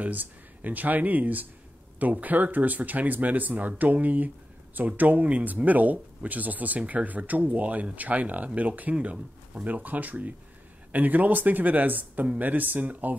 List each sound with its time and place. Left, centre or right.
0.0 s speech: right